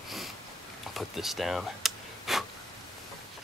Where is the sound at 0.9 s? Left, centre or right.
Centre.